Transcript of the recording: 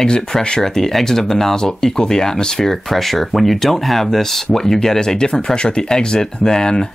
Exit pressure at the exit of the nozzle equal the atmospheric pressure. When you don't have this, what you get is a different pressure at the exit than